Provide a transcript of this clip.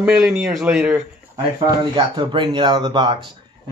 A million years later, I finally got to bring it out of the box.